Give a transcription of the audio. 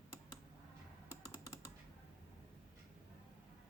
(no speech)